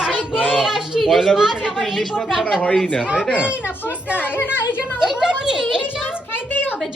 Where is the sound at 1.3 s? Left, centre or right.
Centre.